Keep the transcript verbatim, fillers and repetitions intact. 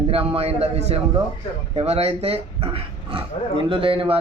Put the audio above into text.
ఇందిరమ్మ ఇండ్ల విషయంలో ఎవరైతే ఇండ్లు లేని వాళ్ళు.